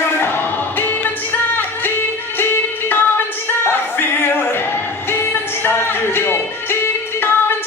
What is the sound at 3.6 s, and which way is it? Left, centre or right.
A capella, left.